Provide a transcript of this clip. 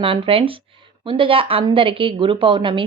Friends. ముందుగా అందరికీ గురు పౌర్ణమి.